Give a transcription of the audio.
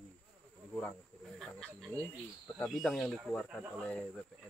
Lebih kurang kita ke sini. Peta bidang yang dikeluarkan oleh BPN.